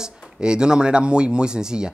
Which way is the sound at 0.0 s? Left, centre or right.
Centre.